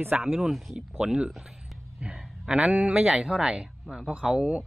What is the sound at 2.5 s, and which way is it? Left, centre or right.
A man's voice, right.